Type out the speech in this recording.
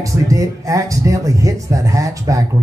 Accidentally hits that hatchback.